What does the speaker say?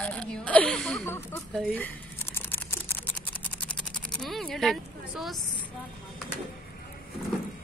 You done? Sauce.